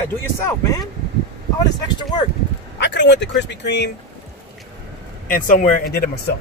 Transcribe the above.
Do it yourself, man. All this extra work. I could have went to Krispy Kreme and somewhere and did it myself.